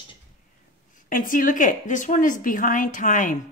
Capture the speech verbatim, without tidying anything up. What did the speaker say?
And see, look at this one is behind time.